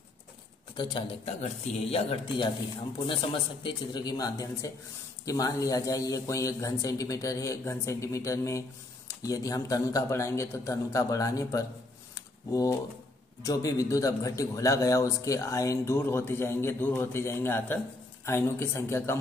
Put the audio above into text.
अतः चालकता घटती है या घटती जाती है। हम पुनः समझ सकते हैं चित्र के माध्यम से कि मान लिया जाए ये कोई एक घन सेंटीमीटर है, एक घन सेंटीमीटर में यदि हम तनुता बढ़ाएंगे तो तनुता बढ़ाने पर वो जो भी विद्युत अपघट्य घोला गया उसके आयन दूर होते जाएंगे, दूर होते जाएंगे, अतः आयनों की संख्या कम।